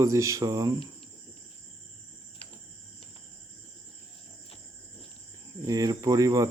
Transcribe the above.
Position এর পরিবর্তে।